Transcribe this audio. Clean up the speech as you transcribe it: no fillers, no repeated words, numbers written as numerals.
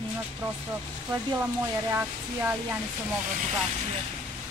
Snimak, prosto to je bila moja reakcija, ali ja nisam mogla drugačije.